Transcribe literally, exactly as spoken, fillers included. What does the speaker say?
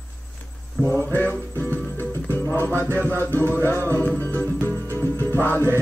Morreu Malvadeza Durão. Valeu.